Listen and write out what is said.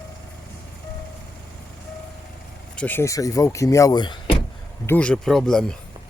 Wcześniejsze Iwoki miały duży problem.